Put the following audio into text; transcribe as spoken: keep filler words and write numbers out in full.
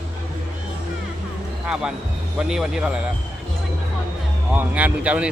ห้าวัน วันนี้วันที่เท่าไหร่แล้ว อ๋อ งานเพิ่งจัดวันนี้